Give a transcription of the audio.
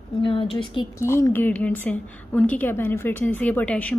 जो इसके की इंग्रेडिएंट्स हैं उनकी क्या बेनिफिट्स हैं, जैसे कि पोटेशियम।